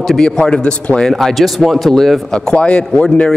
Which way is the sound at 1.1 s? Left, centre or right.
Centre.